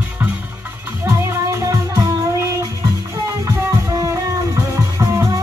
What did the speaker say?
Lain-lain dalam awi.